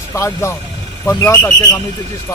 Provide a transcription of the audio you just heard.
Start जावन 15 तारखेक आमी तेची.